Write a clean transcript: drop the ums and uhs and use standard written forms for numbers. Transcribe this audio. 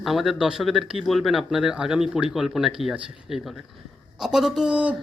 আমাদের দর্শকদের কি বলবেন, আপনাদের আগামী পরিকল্পনা কি আছে এই দলের? আপাতত।